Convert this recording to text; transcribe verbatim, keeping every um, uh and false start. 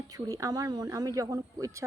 চুড়ি, আমার মন, আমি যখন ইচ্ছা।